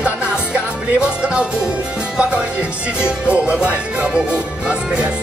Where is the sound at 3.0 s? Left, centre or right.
Centre.